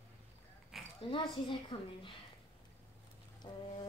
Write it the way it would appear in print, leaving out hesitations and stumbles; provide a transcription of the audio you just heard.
Did not see that coming.